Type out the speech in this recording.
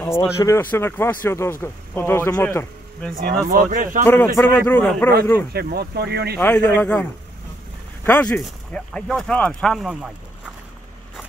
A hoće li da se nakvasi odozdo motor? Benzina hoće. Prva, prva, druga, prva, druga. Ajde, lagano. Kaži. Ajde, ostavam sa mnom, ajde.